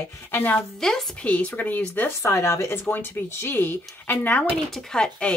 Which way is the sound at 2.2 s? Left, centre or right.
Left.